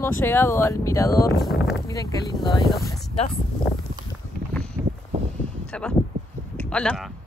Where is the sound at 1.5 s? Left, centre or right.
Left.